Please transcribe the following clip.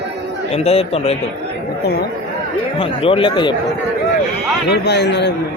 ఎంత చెప్తాను రేటు? మొత్తమా? జోడు లెక్క చెప్పు. 15.5.